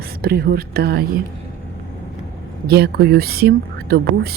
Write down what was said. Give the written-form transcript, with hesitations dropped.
Пригортає. Дякую всім, хто був.